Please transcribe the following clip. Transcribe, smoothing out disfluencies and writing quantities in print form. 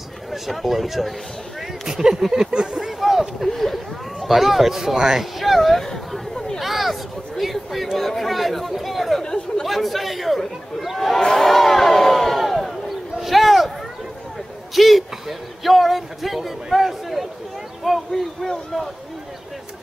Just blow each other. Body parts flying. Sheriff, ask if we will cry for quarter. What say you? Sheriff, keep your intended mercy, for we will not need it this.